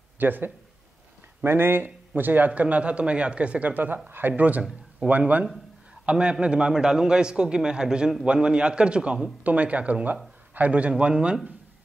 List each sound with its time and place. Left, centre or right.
0.2 s speech: right
6.0 s a man's voice: right